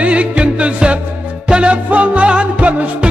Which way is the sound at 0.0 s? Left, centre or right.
Right.